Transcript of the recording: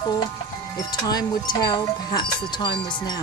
For? If time would tell, perhaps the time was now.